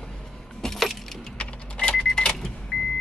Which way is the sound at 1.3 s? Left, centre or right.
Left.